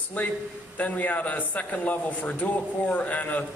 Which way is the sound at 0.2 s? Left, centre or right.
Left.